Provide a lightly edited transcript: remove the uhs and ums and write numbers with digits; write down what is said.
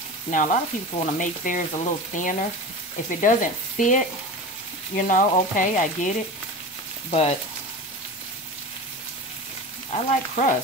Now, a lot of people want to make theirs a little thinner. If it doesn't fit, okay, I get it. But I like crust.